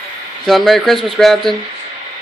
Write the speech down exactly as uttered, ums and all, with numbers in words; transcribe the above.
So Merry Christmas, Grafton.